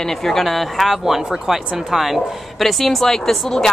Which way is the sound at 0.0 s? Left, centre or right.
Centre.